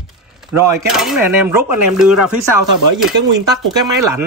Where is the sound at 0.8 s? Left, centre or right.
Centre.